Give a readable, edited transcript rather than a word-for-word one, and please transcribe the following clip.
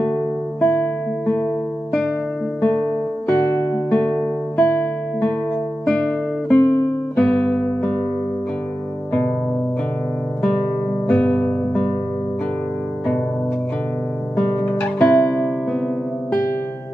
(no speech)